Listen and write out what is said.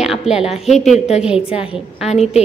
आपल्याला हे तीर्थ घ्यायचं आहे आणि ते.